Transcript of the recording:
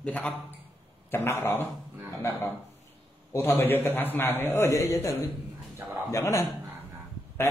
ដូចថាអត់ចំណាប់អារម្មណ៍ចំណាប់អារម្មណ៍ឧទាហរណ៍បើយើងគិតថាស្មើគ្នាអឺនិយាយទៅ ចាប់អារម្មណ៍ អញ្ចឹងណា។ ណា។